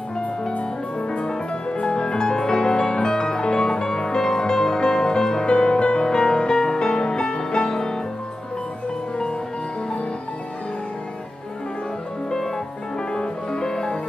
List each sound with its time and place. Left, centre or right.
1.2 s music: left
5.5 s music: left
13.1 s music: left